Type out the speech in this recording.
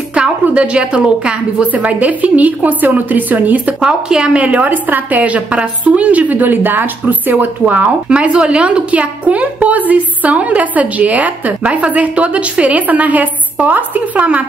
Cálculo da dieta low carb, você vai definir com o seu nutricionista qual que é a melhor estratégia para a sua individualidade, para o seu atual, mas olhando que a composição dessa dieta vai fazer toda a diferença na resposta inflamatória.